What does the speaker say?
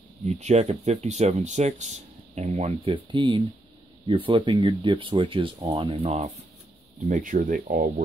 You check at 57.6 and 115, you're flipping your dip switches on and off to make sure they all work.